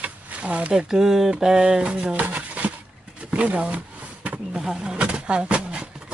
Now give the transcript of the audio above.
They're good, bad, you know how that is, how it goes.